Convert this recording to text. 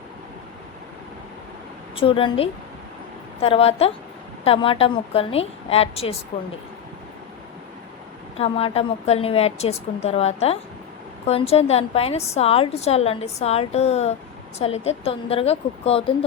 చూడండి, తర్వాత టమాటా ముక్కల్ని యాడ్ చేసుకోండి. టమాటా ముక్కల్ని యాడ్ చేసుకున్న తర్వాత కొంచెం దానిపైన సాల్ట్ చల్లండి. సాల్ట్ చల్లితే తొందరగా కుక్ అవుతుంది.